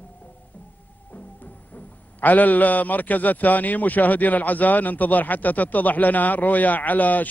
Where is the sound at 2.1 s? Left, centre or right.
Left.